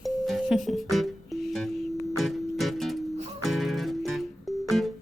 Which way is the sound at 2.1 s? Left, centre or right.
Centre.